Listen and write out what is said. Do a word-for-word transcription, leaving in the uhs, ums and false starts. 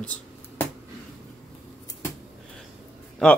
Oh.